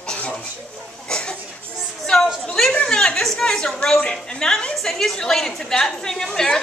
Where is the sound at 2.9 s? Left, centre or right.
Centre.